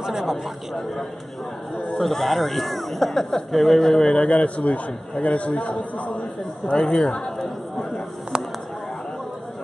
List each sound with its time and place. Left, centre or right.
0.0 s a sound: centre
2.0 s speech: centre; by 6.0 s left
6.7 s speech: left